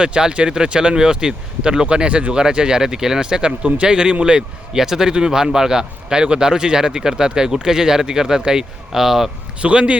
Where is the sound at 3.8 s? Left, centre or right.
Right.